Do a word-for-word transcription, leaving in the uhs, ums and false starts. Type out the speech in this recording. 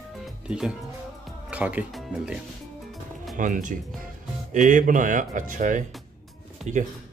ठीक है, खा के मिलते हैं। हाँ जी, ये बनाया अच्छा है, ठीक है।